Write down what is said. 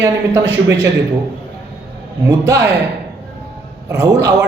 या निमित्तानं शुभेच्छा देतो. मुद्दा आहे राहुल आव्हाड.